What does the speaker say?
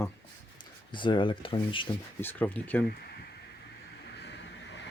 Z elektronicznym iskrownikiem.